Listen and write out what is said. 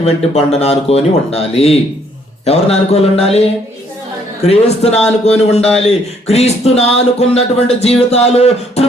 బండను ఆనుకొని ఉండాలి. ఎవరిని ఆనుకొని ఉండాలి? క్రీస్తును ఆనుకొని ఉండాలి. క్రీస్తును ఆనుకున్నటువంటి జీవితాలు.